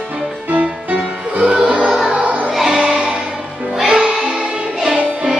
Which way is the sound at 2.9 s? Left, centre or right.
Right.